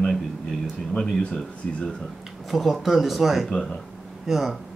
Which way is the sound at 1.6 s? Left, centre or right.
Left.